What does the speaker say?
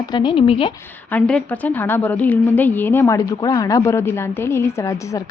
ಮಾತ್ರನೇ ನಿಮಗೆ 100% ಹಣ ಬರೋದು. ಇಲ್ಲಿ ಮುಂದೆ ಏನೇ ಮಾಡಿದರೂ ಕೂಡ ಹಣ ಬರೋದಿಲ್ಲ ಅಂತೇಳಿ ಇಲ್ಲಿ ರಾಜ್ಯ ಸರ್ಕಾರ.